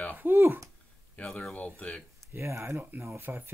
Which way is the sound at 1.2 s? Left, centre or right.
Centre.